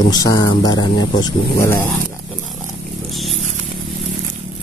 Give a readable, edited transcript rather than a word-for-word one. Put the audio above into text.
Sambarannya bosku, walah nggak kena lagi bos.